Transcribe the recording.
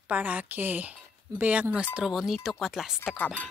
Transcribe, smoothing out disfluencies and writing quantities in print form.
Para que vean nuestro bonito Cuatlazteco.